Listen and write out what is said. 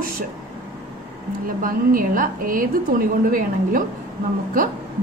നല്ല ഭംഗിയുള്ള ഏത് തുണി കൊണ്ട് വേണമെങ്കിലും നമുക്ക്.